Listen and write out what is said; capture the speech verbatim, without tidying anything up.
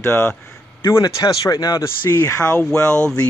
Uh, doing a test right now to see how well the